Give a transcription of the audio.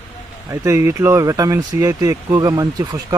అయితే వీటిలో vitamin C అయితే ఎక్కువగా మంచి.